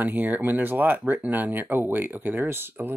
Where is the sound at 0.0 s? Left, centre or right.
Right.